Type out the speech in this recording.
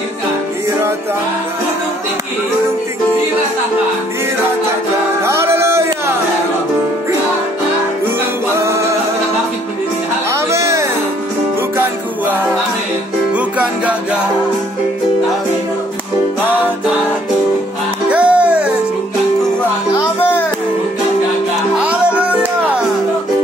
Diratakan. Gunung tinggi, Gunung tinggi diratakan, diratakan. Haleluya. Bukan kuat, kita bangkit berdiri. Haleluya. Amin. Bukan kuat, Amin. Bukan gagah, tapi kata Tuhan. Yes. Bukan kuat, Amin. Bukan gagah, Haleluya.